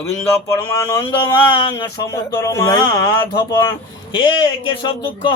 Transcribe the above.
গোবিন্দ পরমানন্দ মাং সমুদ্র মাধব। হে কেশব দুঃখ।